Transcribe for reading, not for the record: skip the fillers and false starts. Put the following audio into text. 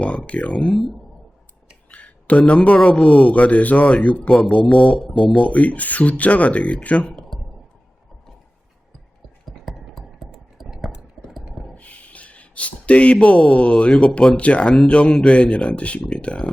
넘어갈게요. The number of가 돼서 6번 뭐뭐 뭐뭐의 숫자가 되겠죠. Stable 일곱 번째 안정된이라는 뜻입니다.